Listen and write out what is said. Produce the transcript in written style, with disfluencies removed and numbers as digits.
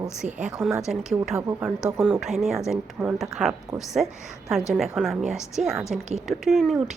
বলছি এখন আজানকে উঠাবো, কারণ তখন উঠাইনি, আজান একটু মনটা খারাপ করছে, তার জন্য এখন আমি আসছি আজানকে একটু ট্রেনে উঠিয়ে।